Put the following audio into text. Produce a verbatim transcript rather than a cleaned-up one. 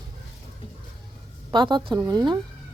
পাতার থন না।